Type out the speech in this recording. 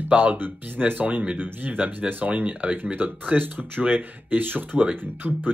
Parle de business en ligne, mais de vivre d'un business en ligne avec une méthode très structurée et surtout avec une toute petite